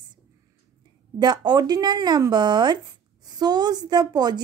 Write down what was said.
The ordinal numbers shows the position.